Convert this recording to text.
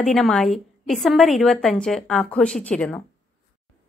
ദിനമായി ഡിസംബർ 25 ആഘോഷിച്ചിരുന്നു.